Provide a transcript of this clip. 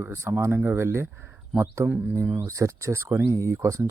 సమానంగా వెళ్ళి మొత్తం మేము సెర్చ్ చేసుకొని ఈ కోసం.